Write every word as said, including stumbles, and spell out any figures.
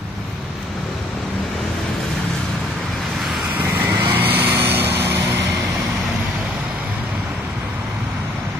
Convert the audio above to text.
(no speech)